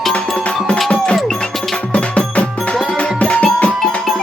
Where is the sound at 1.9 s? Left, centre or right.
Left.